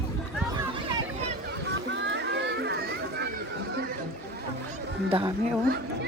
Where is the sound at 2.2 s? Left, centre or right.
Right.